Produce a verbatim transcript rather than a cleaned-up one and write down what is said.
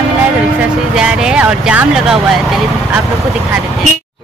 मिला है तो रिक्शा से जा रहे हैं और जाम लगा हुआ है। चलिए आप लोग को दिखा देते हैं।